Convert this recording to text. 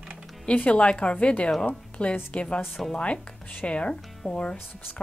If you like our video, please give us a like, share, or subscribe.